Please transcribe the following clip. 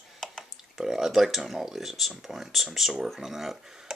But I'd like to own all these at some point, so I'm still working on that.